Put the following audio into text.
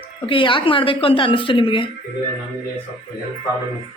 Okay, ಯಾಕೆ ಮಾಡಬೇಕು ಅಂತ ಅನ್ನಿಸ್ತು ನಿಮಗೆ? ಇದು ನಮಗೆ ಸ್ವಲ್ಪ ಹೆಲ್ತ್ ಪ್ರಾಬ್ಲಮ್.